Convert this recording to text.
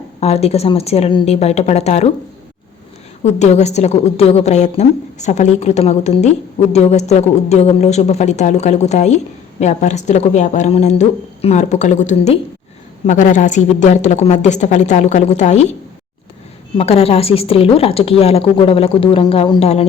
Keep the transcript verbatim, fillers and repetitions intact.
ఆర్థిక సమస్యల నుండి బయటపడతారు. ఉద్యోగస్తులకు ఉద్యోగ ప్రయత్నం సఫలీకృతమగుతుంది. ఉద్యోగస్తులకు ఉద్యోగంలో శుభ ఫలితాలు కలుగుతాయి. వ్యాపారస్తులకు వ్యాపారమునందు మార్పు కలుగుతుంది. మకర రాశి విద్యార్థులకు మధ్యస్థ ఫలితాలు కలుగుతాయి. మకర రాశి స్త్రీలు రాజకీయాలకు, గొడవలకు దూరంగా ఉండాలని.